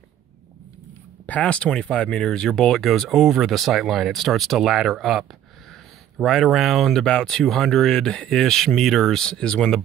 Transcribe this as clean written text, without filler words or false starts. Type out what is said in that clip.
Past 25 meters, your bullet goes over the sight line. It starts to ladder up. Right around about 200-ish meters is when the